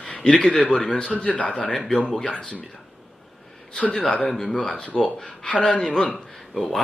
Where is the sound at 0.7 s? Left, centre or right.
Left.